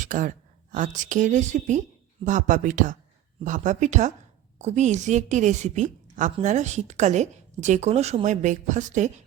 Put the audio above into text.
নমস্কার, আজকের রেসিপি ভাপা পিঠা। ভাপা পিঠা খুবই ইজি একটি রেসিপি। আপনারা শীতকালে যে কোনো সময় ব্রেকফাস্টে।